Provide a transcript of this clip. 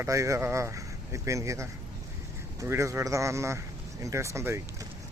అయిపోయింది కదా, videos పెడదామన్న interest అంతా.